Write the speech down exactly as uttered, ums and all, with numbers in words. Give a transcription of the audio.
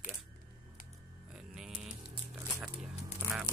Ya. Ini kita lihat ya. Pernah.